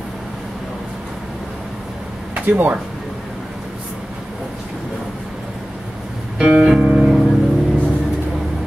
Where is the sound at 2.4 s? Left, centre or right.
Right.